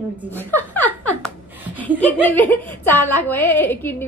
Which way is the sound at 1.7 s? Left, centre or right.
Centre.